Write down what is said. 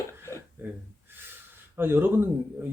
예. 아, 여러분은.